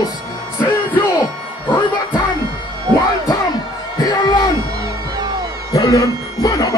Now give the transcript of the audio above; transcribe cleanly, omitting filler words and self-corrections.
Seaview, Riverton, Waltham, Ireland. Tell them, man.